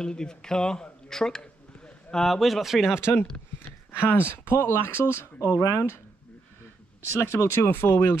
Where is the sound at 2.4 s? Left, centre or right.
Centre.